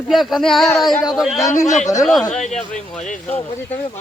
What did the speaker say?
રૂપિયા કને આયા રા, એ તો ગરમીનો ભરેલો છે. પછી તમે.